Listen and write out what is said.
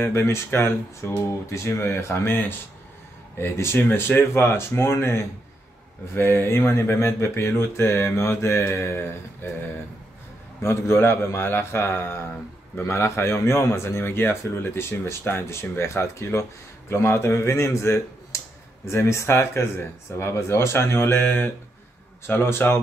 במשקל, שהוא 95, 97, 8, ואם אני באמת בפעילות מאוד, מאוד גדולה במהלך היום יום, אז אני מגיע אפילו ל-92, 91 קילו. כלומר, אתם מבינים, זה משחק כזה, סבבה? זה או שאני עולה 3-4.